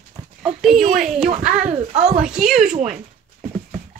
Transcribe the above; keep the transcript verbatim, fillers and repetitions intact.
A big. You want, you want, oh, oh, a huge one.